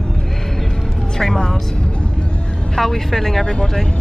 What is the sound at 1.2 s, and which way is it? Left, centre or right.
Speech, centre.